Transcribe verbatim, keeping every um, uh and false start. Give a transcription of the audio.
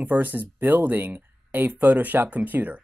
Versus building a Photoshop computer.